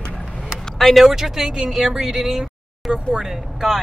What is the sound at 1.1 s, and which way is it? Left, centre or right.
Speech, centre.